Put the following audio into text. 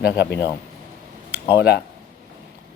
นะครับพี่น้อง เอาละ